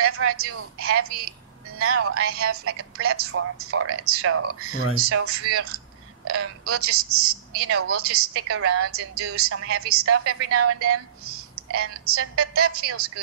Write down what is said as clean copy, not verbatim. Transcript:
I do heavy now, I have like a platform for it. So Vuur, we'll just stick around and do some heavy stuff every now and then. And so, but that feels good.